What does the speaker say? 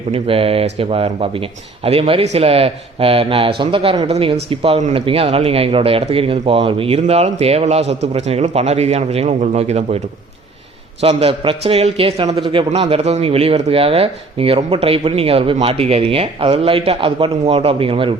பண்ணி இப்போ எஸ்கேப் ஆக பார்ப்பீங்க. அதே மாதிரி சில சொந்தக்காரங்கிட்ட நீங்கள் வந்து ஸ்கிப் ஆகணும்னு நினைப்பீங்க. அதனால் நீங்கள் எங்களோட இடத்துக்கு நீங்கள் வந்து போகாமல் இருப்பீங்க. இருந்தாலும் தேவையில்லாத சொத்து பிரச்சனைகளும் பண ரீதியான பிரச்சனைகளும் உங்களை நோக்கி தான் போயிட்டு இருக்கும். ஸோ அந்த பிரச்சனைகள் கேஸ் நடந்துட்டு இருக்கு அப்படின்னா அந்த இடத்துல வந்து நீங்கள் வெளியே வரதுக்காக நீங்கள் ரொம்ப ட்ரை பண்ணி நீங்கள் அதில் போய் மாட்டிக்காதீங்க. அதில் லைட்டாக அது பாட்டு மூவ் ஆகட்டும் அப்படிங்கிற மாதிரி.